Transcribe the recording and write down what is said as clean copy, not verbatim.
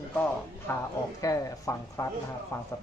ก็ผ่าออกแค่ฝั่งคลัตช์นะครับฝั่งส